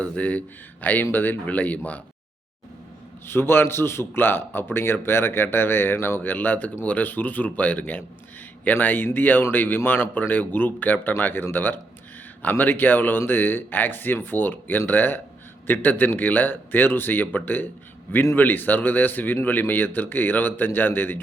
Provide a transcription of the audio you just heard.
50இல் விளையுமா? சுபான்சு சுக்லா அப்படிங்கிற பேரை கேட்டாவே நமக்கு எல்லாத்துக்குமே ஒரே சுறுசுறுப்பாயிருங்க. ஏன்னா இந்தியாவினுடைய விமானப்படையுடைய குரூப் கேப்டனாக இருந்தவர் அமெரிக்காவில் வந்து ஆக்சியம் 4 என்ற திட்டத்தின் கீழே தேர்வு செய்யப்பட்டு விண்வெளி சர்வதேச விண்வெளி மையத்திற்கு 25ஆம் தேதி.